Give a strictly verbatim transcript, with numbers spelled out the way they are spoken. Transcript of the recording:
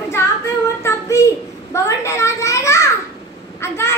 जहाँ पे हो तब भी बवंडर आ जाएगा। अगर।